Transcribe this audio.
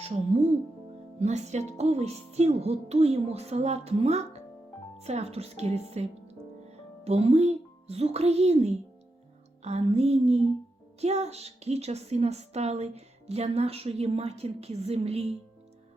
Чому на святковий стіл готуємо салат мак? Це авторський рецепт. Бо ми з України. А нині тяжкі часи настали для нашої матінки землі.